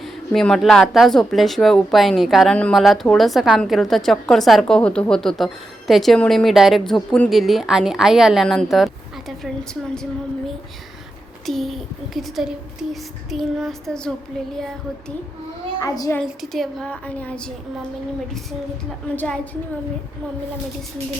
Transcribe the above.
मी म्हटलं आता झोपल्याशिवाय उपाय नाही, कारण मला थोडंसं काम केलं तर चक्करसारखं होत होत होतं. त्याच्यामुळे मी डायरेक्ट झोपून गेली आणि आई आल्यानंतर. आता फ्रेंड्स, माझी मम्मी ती कितीतरी 3 वाजता झोपलेली होती. आजी आली ती तेव्हा आणि आजी मम्मीनी मेडिसिन घेतलं, म्हणजे आजीने मम्मीला मेडिसिन दिलं.